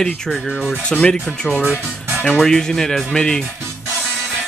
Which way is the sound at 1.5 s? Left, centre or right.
Left.